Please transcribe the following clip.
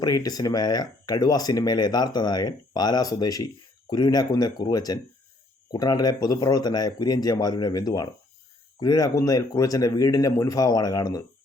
Hit സിനിമയായ കടുവ സിനിമയിലെ യഥാർത്ഥ നായകൻ പാലാ സ്വദേശി കുരുവിനാക്കുന്നേൽ കുറുവച്ചൻ കുട്ടനാട്ടിലെ പൊതുപ്രവർത്തകനായ കുര്യൻ ജെ മാധുവിന്റെ ബന്ധുവാണ്. കുരുവിനാക്കുന്നേൽ കുറുവച്ചന്റെ വീടിന്റെ മുൻഭാഗമാണ് കാണുന്നത്.